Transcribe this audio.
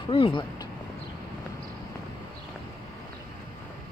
Improvement.